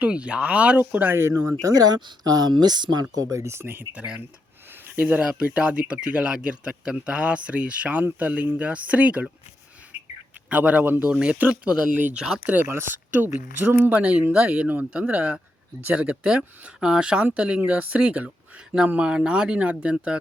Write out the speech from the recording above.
ಯಾರು ಕೂಡ ಏನು ಅಂತಂದ್ರೆ ಮಿಸ್ ಮಾಡ್ಕೋಬೇಡಿ ಸ್ನೇಹಿತರೆ ಅಂತ. ಇದರ ಪೀಠಾಧಿಪತಿಗಳಾಗಿರ್ತಕ್ಕಂತಹ ಶ್ರೀ ಶಾಂತಲಿಂಗ ಶ್ರೀಗಳು ಅವರ ಒಂದು ನೇತೃತ್ವದಲ್ಲಿ ಜಾತ್ರೆ ಭಾಳಷ್ಟು ವಿಜೃಂಭಣೆಯಿಂದ ಏನು ಅಂತಂದ್ರೆ ಜರುಗುತ್ತೆ. ಶಾಂತಲಿಂಗ ಶ್ರೀಗಳು ನಮ್ಮ ನಾಡಿನಾದ್ಯಂತ.